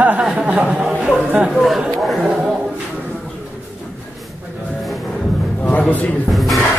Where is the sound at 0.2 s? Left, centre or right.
Centre.